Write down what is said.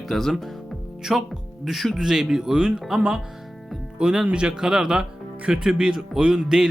Lazım. Çok düşük düzey bir oyun ama oynanmayacak kadar da kötü bir oyun değil.